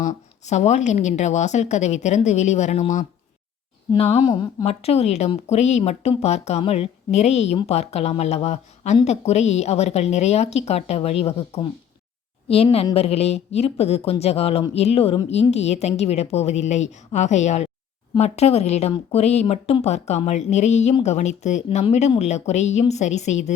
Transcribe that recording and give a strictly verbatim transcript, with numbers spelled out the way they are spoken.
சவால் என்கின்ற வாசல் கதவை திறந்து வெளிவரணுமா? நாமும் மற்றவர்களிடம் குறையை மட்டும் பார்க்காமல் நிறையையும் பார்க்கலாம் அல்லவா? அந்த குறையை அவர்கள் நிறையாக்கி காட்ட வழிவகுக்கும். என் நண்பர்களே, இருப்பது கொஞ்ச காலம், எல்லோரும் இங்கேயே தங்கிவிடப் போவதில்லை. ஆகையால் மற்றவர்களிடம் குறையை மட்டும் பார்க்காமல் நிறையையும் கவனித்து நம்மிடம் உள்ள குறையையும் சரி செய்து.